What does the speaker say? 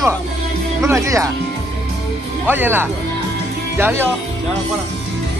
လိၣ်နၤက့ယၤ, အီယဲလၢ်, ယၤလံအီၤ.